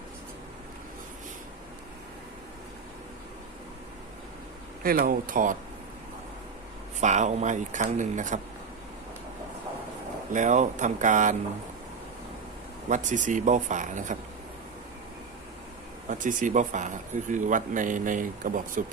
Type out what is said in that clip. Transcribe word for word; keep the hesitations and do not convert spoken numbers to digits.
ให้เราถอด ฝาออกมาอีกครั้งหนึ่งนะครับ แล้วทำการ วัดซีซีเบ้าฝานะครับ วัดซีซีเบ้าฝาก็คือวัดในในกระบอกสูบ